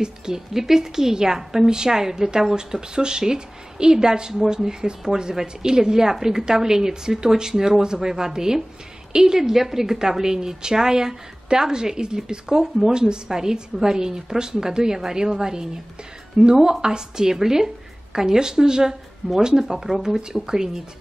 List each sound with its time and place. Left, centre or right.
0.0 s a woman's voice: centre